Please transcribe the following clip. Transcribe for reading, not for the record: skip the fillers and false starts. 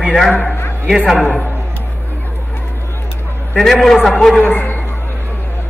Vida y es salud. Tenemos los apoyos.